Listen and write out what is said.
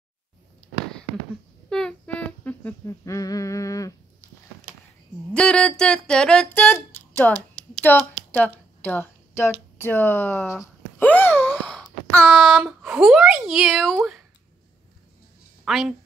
Da da da da da da da da da da da. Who are you? I'm